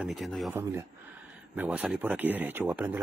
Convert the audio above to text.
Transmitiendo yo, familia. Me voy a salir por aquí derecho, voy a prender.